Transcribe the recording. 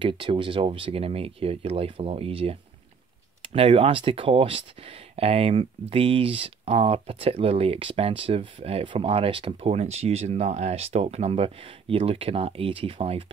Good tools is obviously going to make your life a lot easier. Now, as to cost, these are particularly expensive from RSComponents. Using that stock number, you're looking at £85.